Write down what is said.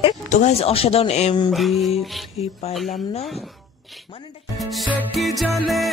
তো গাইজ অসাধারণ এমভিপি পাইলাম না, মানে সে কি জানে।